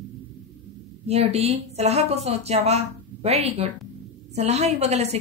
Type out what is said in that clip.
ఏమిటి, సలహా కోసం వచ్చావా? Very good. సలహా ఇవ్వగల